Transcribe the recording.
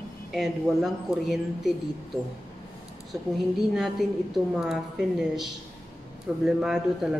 And walang kuryente dito. So kung hindi natin ito ma-finish, problemado talaga.